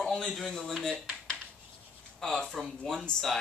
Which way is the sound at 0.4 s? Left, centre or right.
Centre.